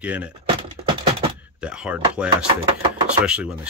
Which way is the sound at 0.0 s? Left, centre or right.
Centre.